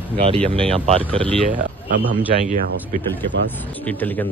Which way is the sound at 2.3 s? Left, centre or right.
Right.